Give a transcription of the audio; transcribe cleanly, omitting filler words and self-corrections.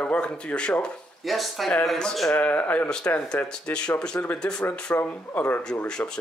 Welcome to your shop. Yes, thank you very much. I understand that this shop is a little bit different from other jewelry shops.